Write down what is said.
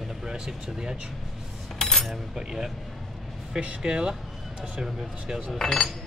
An abrasive to the edge. And we've got your fish scaler, just to remove the scales of the fish.